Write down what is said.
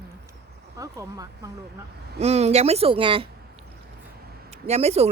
ก็ขมอ่ะบางลูกเนาะ อืม ยังไม่สุกไง ยังไม่สุก